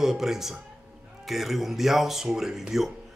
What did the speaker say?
De prensa que Rigondeaux sobrevivió.